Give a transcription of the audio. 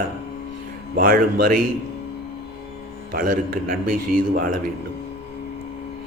வாழும் வரை பலருக்கு நன்மை செய்து வாழ வேண்டும்.